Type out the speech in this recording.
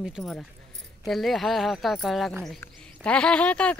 मी तुम्हाला. त्याला लय हळहळ काळकाळ लागणार आहे. काय हळहळ काळ.